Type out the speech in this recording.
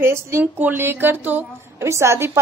Face link को लेकर तो अभी शादी।